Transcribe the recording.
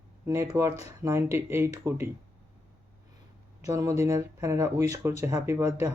Net worth 98 কোটি। জন্মদিনের ফ্যানেরা wish করছে হ্যাপি বার্থডে।